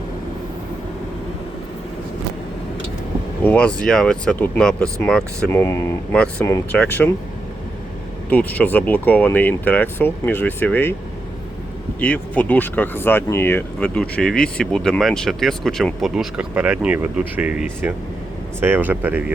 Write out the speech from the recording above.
У вас з'явиться тут напис Maximum Traction. Тут що заблокований interaxle міжвісівий. І в подушках задньої ведучої вісі буде менше тиску, ніж в подушках передньої ведучої вісі. Це я вже перевірив.